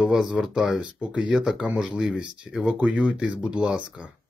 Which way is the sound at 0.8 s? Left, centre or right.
Right.